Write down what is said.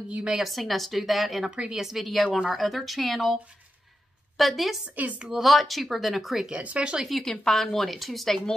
You may have seen us do that in a previous video on our other channel. But this is a lot cheaper than a Cricut, especially if you can find one at Tuesday